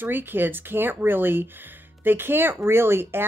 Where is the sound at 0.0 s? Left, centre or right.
Right.